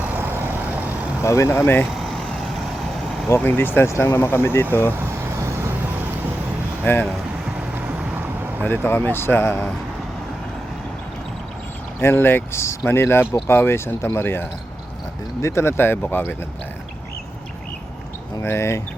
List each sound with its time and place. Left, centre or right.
0.0 s vehicle: right
1.2 s speech: left
2.0 s vehicle: centre
3.2 s speech: left
4.9 s vehicle: right
6.8 s speech: left
7.8 s vehicle: right
8.6 s speech: left
11.9 s speech: left
18.4 s speech: left